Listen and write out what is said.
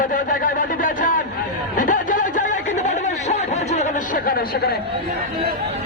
জায়গায় বলটি পেয়েছেন, বিপজ্জনক জায়গায় কিন্তু বলটি শট হয়েছিল, কিন্তু সেখানে।